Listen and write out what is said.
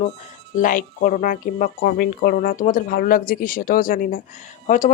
Like করো না কিংবা কমেন্ট করো না, তোমাদের ভালো লাগছে কি সেটাও জানি না, হয়তো।